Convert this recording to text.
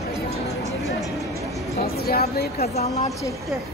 Basri ablayı kazanlar çekti.